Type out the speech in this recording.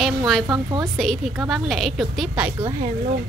Em ngoài phân phối sỉ thì có bán lẻ trực tiếp tại cửa hàng luôn.